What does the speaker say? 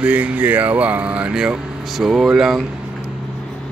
Bingi, I want you so long.